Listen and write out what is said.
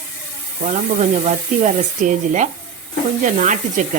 குழம்பு கொஞ்சம் வற்றி வர ஸ்டேஜில் கொஞ்சம் நாட்டு சக்கரை.